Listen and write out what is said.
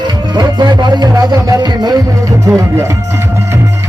ભરતભાઈ બારૈયા, રાજા મેલડી, મેલડી 100 રૂપિયા.